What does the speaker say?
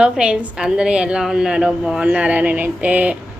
Hello friends, అందరూ ఎలా ఉన్నారో, బాగున్నారా? నేనైతే